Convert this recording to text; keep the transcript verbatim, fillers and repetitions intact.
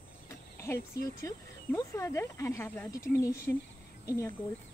Helps you to move further and have a determination in your goals.